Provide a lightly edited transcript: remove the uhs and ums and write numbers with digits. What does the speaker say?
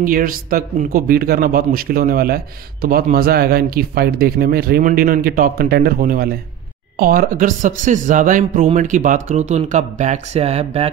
Years तक उनको beat करना बहुत मुश्किल होने वाला है। तो बहुत मज़ा आएगा इनकी फाइट देखने में। रेमंडिनो इनके टॉप कंटेंडर होने वाले हैं। और अगर सबसे ज़्यादा इंप्रूवमेंट की बात करूँ तो इनका बैक से आया है। बैक।